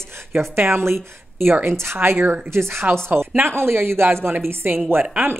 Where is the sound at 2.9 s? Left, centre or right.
Right.